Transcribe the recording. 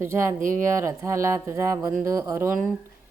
तुझ्या दिव्य रथाला तुझा बंधू अरुण.